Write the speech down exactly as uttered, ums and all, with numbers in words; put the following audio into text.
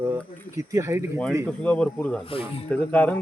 किती हाईट घेतली? पॉईंट सुद्धा भरपूर झाला. त्याचं कारण.